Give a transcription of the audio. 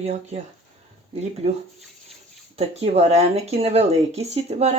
Як я ліплю такі вареники, невеликі сі вареники.